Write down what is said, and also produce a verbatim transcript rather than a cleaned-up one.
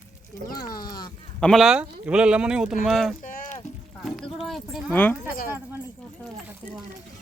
அம்மலா, இவ்வளோ லெமனையும் ஊற்றணுமா? பார்த்துக்கிடுவோம் எப்படி. அது பண்ணி போட்டு கற்றுக்குவாங்க.